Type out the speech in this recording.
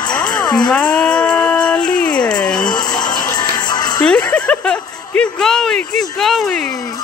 Mālie. Keep going, keep going.